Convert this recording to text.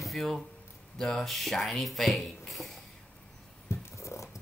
Feel the shiny fake.